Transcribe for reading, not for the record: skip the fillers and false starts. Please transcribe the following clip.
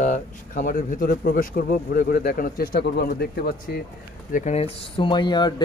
খামারের ভেতরে প্রবেশ করব, ঘুরে ঘুরে দেখানোর চেষ্টা করব। আমরা দেখতে পাচ্ছি যেখানে সুমাইয়া।